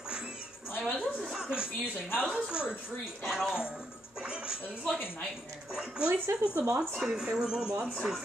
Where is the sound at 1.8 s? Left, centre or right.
Left.